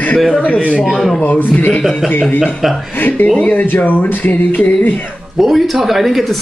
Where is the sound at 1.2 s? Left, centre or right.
Left.